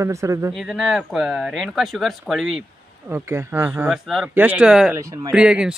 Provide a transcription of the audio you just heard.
ಅಂದ್ರೆ ಸರ್ ಇದು? ಇದನ್ನ ರೇಣುಕಾ ಶುಗರ್ಸ್ ಕೊಳವಿ. ಓಕೆ, ಹಾಂ ಹಾಂ. ಎಷ್ಟು ಫ್ರೀಯಾಗಿ?